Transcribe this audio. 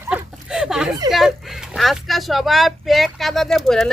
আজকা সবাই পেক কাদা দিয়ে ভরে।